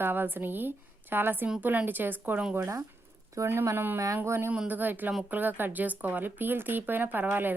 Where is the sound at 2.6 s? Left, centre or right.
Right.